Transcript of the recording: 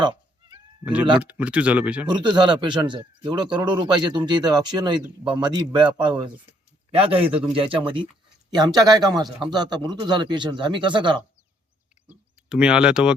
म्हणजे मृत्यू झाला पेशंट? मृत्यू झाला पेशंटचं. एवढं करोडो रुपयाचे तुमच्या इथं ऑक्सिजन मध्ये पॅक आहे इथं तुमच्या याच्यामध्ये, की आमच्या काय कामाचं? आमचं आता मृत्यू झालं पेशंटचं, आम्ही कसं करावं? तुम्ही आल्या तेव्हा.